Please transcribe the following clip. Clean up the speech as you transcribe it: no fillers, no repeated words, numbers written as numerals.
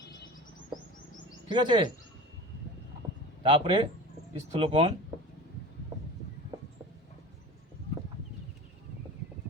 ঠিক আছে? তারপরে স্থূলকোণ।